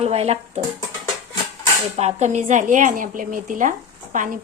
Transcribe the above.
हलवायला लागतं. हे पहा, कमी झाली आहे आणि आपल्या मेथीला पाणी.